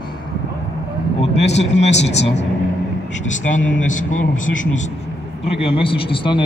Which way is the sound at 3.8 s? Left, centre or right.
Left.